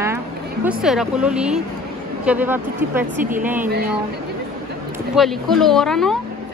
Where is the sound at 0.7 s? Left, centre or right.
Centre.